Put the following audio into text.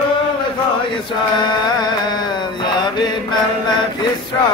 Yisrael, David Melech Yisrael.